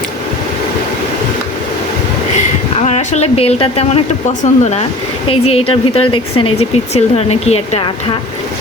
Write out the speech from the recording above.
আমার আসলে বেলটা তেমন একটা পছন্দ না। এই যে এইটার ভিতরে দেখছেন, এই যে পিচ্ছিল ধরনের কি একটা আঠা।